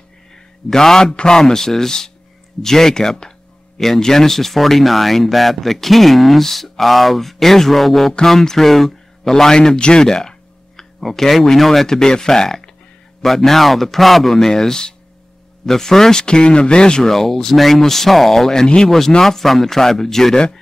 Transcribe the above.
God promises Jacob in Genesis 49 that the kings of Israel will come through the line of Judah. Okay, we know that to be a fact. But now the problem is, the first king of Israel's name was Saul, and he was not from the tribe of Judah.